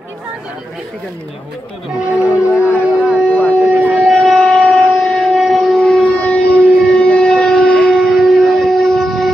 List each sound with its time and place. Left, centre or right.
2.0 s music: right
2.8 s howl: right
3.5 s wind instrument: right
4.1 s a sound: centre
5.0 s wind instrument: centre
6.0 s a sound: centre
6.9 s civil defense siren: centre
7.2 s a sound: centre
8.1 s wind instrument: centre